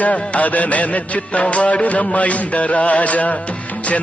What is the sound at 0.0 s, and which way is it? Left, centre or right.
Music, left.